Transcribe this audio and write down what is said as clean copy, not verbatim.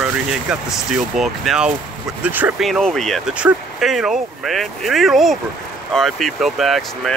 Here, got the steel book. Now, the trip ain't over yet. The trip ain't over, man. It ain't over. R.I.P. Bill Paxton, man.